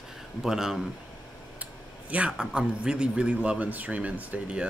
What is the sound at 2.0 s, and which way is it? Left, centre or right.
A man's voice, centre.